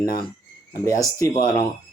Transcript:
நம்முடைய அஸ்திபாரம்.